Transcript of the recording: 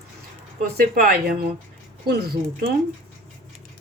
Посипаємо кунжутом.